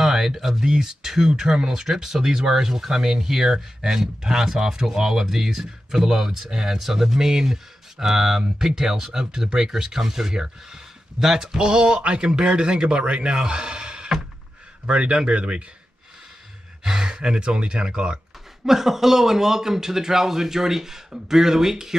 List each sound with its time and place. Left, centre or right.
0.0 s speech: centre
11.5 s a man's voice: right
16.8 s a man's voice: centre
18.7 s speech: centre